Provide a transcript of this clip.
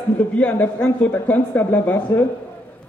Revier an der Frankfurter Konstablerwache.